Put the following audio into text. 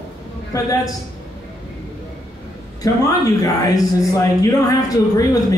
But that's... Come on, you guys. It's like, you don't have to agree with me.